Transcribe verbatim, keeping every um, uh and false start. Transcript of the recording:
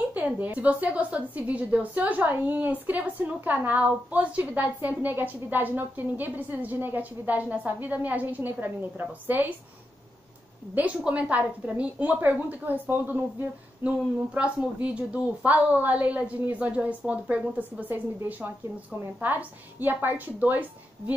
Entender. Se você gostou desse vídeo, dê o seu joinha, inscreva-se no canal. Positividade sempre, negatividade não, porque ninguém precisa de negatividade nessa vida, minha gente, nem pra mim, nem pra vocês. Deixa um comentário aqui pra mim, uma pergunta que eu respondo no, no, no próximo vídeo do Fala Leila Diniz, onde eu respondo perguntas que vocês me deixam aqui nos comentários. E a parte dois virá.